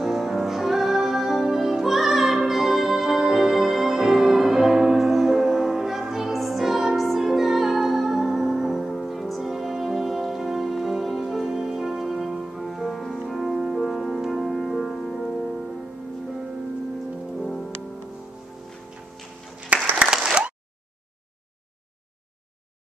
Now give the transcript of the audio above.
Come what may, nothing stops another day.